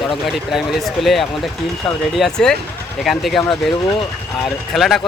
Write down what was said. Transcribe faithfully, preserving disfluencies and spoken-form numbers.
চরমঘাটি primary স্কুলে আমাদের team সব রেডি আছে, এখান থেকে আমরা বেরোবো। আর খেলাটা।